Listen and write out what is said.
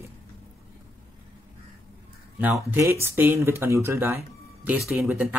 Now they stain with a neutral dye, they stain with an